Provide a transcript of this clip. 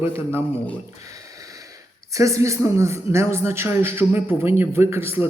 На молодь. Це, звісно, не означає, що ми повинні викреслити.